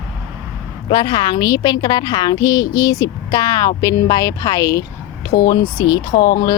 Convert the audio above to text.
กระถางนี้เป็นกระถางที่ 29 เป็นใบไผ่โทนสีทองเลย